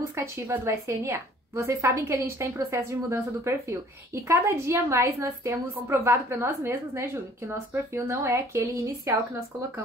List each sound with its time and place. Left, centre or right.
0.7 s a woman's voice: right